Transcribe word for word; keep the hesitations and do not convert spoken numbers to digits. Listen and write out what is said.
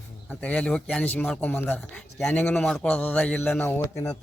ಅಂತ ಎಲ್ಲಿ ಹೋಗಿ ಸ್ಕ್ಯಾನಿಂಗ್ ಮಾಡ್ಕೊಂಡ್ ಬಂದಾರ. ಸ್ಕ್ಯಾನಿಂಗನ್ನು ಮಾಡ್ಕೊಳ್ಳೋದ ಇಲ್ಲ, ನಾವು ಹೋಗ್ತೀನಿ.